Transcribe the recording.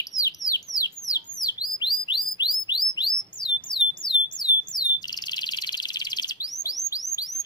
(no speech)